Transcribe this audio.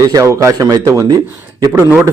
చేసే అవకాశం అయితే ఉంది. ఇప్పుడు.